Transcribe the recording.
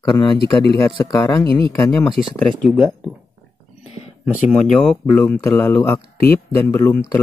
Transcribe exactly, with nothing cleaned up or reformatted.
Karena jika dilihat sekarang ini ikannya masih stres juga tuh. Masih mojok, belum terlalu aktif dan belum terlalu.